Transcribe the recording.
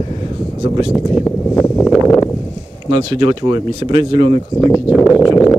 За брусникой. Надо все делать вовремя. Не собирать зеленую, как многие делают. Зачем?